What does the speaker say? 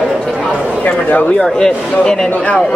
So we are at In-N-Out.